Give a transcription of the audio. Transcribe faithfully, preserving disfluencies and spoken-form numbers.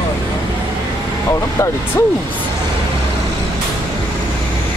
Oh, them thirty-twos.